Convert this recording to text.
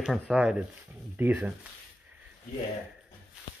Different side, it's decent. Yeah.